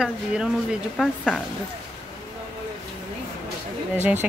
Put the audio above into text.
Já viram no vídeo passado. A gente